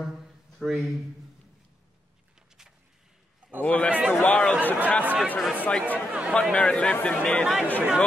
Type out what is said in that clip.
3. Oh, lest the warld should task you to recite what merit lived in me that you should.